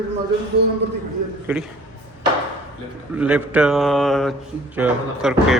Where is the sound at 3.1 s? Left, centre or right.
Centre.